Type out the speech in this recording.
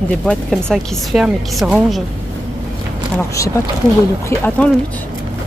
Des boîtes comme ça qui se ferment et qui se rangent. Alors, je sais pas trop où est le prix. Attends, le lutte.